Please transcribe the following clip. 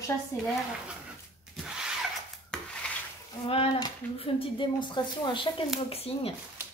Chasser l'air. Voilà, je vous fais une petite démonstration à chaque unboxing.